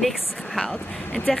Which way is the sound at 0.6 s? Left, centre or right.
Left.